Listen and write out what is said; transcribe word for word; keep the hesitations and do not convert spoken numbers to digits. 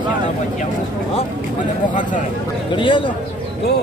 हाँ।